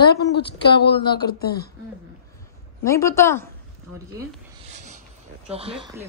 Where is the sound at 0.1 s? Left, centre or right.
Left.